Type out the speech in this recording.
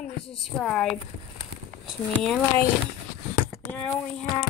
To subscribe to me, and I only have.